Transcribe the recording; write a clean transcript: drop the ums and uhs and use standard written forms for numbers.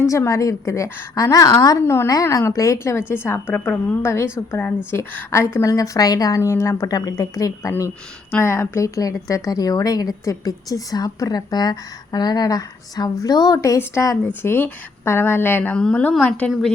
மாதிரி இருக்குது. ஆனால் ஆறுனோடனே நாங்கள் பிளேட்டில் வச்சு சாப்பிட்றப்ப ரொம்பவே சூப்பராக இருந்துச்சு. அதுக்கு மேலே இந்த ஃப்ரைடு ஆனியன்லாம் போட்டு அப்படி டெக்கரேட் பண்ணி பிளேட்டில் எடுத்து கறியோடு எடுத்து பிச்சு சாப்பிட்றப்ப அடடாடா அவ்வளோ டேஸ்ட்டாக இருந்துச்சு. பரவாயில்ல, நம்மளும் மட்டன் பிரியாணி.